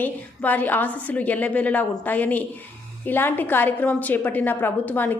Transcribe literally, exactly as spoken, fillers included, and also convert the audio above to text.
వారి ఆశీస్సులు ఎల్లవేళలా ఉంటాయని, ఇలాంటి కార్యక్రమం చేపట్టిన ప్రభుత్వానికి.